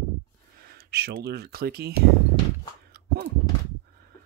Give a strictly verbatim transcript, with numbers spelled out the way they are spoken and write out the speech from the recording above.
Shoulders are clicky. Whew.